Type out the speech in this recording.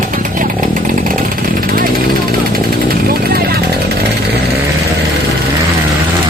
ลงไม่ได้นะ